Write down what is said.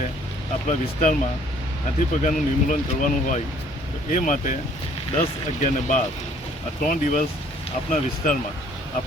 આપણા વિસ્તારમાં હાથીપગાનું નિર્મૂલન કરવાનું હોય તો એ માટે 10, 11 ને 12 આ 3 દિવસ આપણા વિસ્તારમાં.